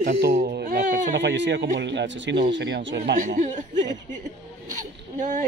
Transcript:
Tanto la persona fallecida como el asesino serían su hermano, ¿no?